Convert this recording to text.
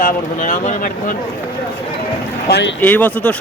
আবর্জনা আমার মাটিতে ধরেন পানি। এই বছর তো।